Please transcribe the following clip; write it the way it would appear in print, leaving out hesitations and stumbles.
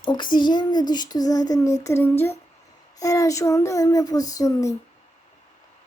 Oksijenim de düştü zaten yeterince. Her an şu anda ölme pozisyonundayım.